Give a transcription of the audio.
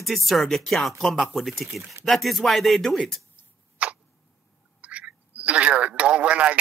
It is served, you can't come back with the ticket. That is why they do it. Look here, don't when I